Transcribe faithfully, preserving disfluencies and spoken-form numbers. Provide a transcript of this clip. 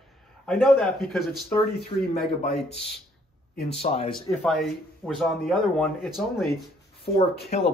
I know that because it's thirty-three megabytes in size. If I was on the other one, it's only four kilobytes.